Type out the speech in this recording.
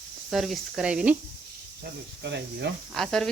Service કરાવી ની? Service કરાવી હો. આ સર્વિસ.